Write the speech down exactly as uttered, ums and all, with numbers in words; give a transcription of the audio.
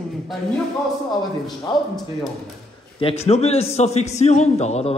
Bei mir brauchst du aber den Schraubendreher. Der Knubbel ist zur Fixierung da, oder?